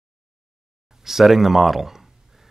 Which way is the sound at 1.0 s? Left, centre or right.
Centre.